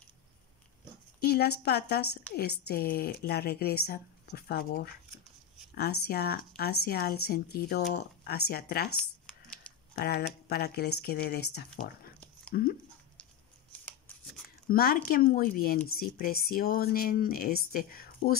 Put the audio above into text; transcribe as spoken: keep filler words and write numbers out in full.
Y las patas, este, la regresan, por favor, hacia, hacia el sentido hacia atrás, para, para que les quede de esta forma. Uh-huh. Marquen muy bien, ¿sí? Presionen, este, usen.